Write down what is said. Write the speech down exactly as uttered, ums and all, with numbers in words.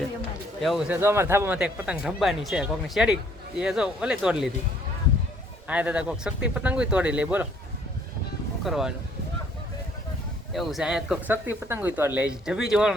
એવું છે. જો અમારા ધાબામાંથી એક પતંગ ઢબ્બાની છે, કોકની શેડી એ જો ઓલે તોડી લીધી. આ દાદા કોક શક્તિ પતંગ તોડી લે, બોલો શું કરવાનું? એવું છે. અહીંયા કોક શક્તિ પતંગ તોડી લે, ઢબી જ.